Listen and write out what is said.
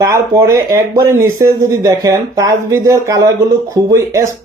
তারপরে একবারে নিচে যদি দেখেন তাজবিদের কালার গুলো খুবই।